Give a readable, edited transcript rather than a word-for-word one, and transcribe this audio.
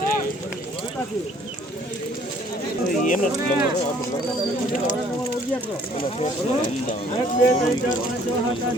એનો જ નંબર. 1, 2, 3, 4, 5, 6, 7, 8.